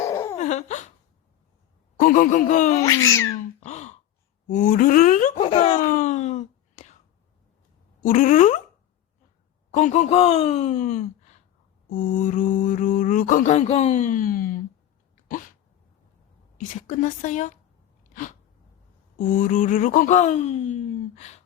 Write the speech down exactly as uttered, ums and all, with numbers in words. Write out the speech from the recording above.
콩콩콩콩. 우르르르 콩콩. 우르르르 콩콩콩. 우르르르 콩콩콩. 이제 끝났어요? 우르르르 콩콩.